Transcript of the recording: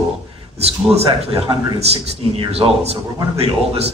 The school is actually 116 years old, so we're one of the oldest